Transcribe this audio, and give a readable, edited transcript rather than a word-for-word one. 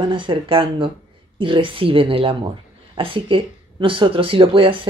Van acercando y reciben el amor. Así que nosotros, si lo puede hacer.